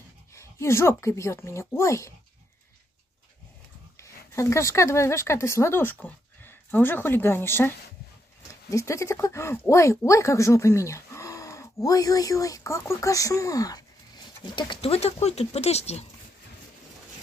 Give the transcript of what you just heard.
И жопкой бьет меня. Ой! От горшка два вершка ты с ладошку. А уже хулиганишь, а? Здесь кто ты такой? Ой, ой, как жопа меня. Ой-ой-ой, какой кошмар. Это кто такой тут? Подожди.